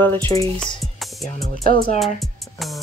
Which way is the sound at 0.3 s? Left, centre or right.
Centre.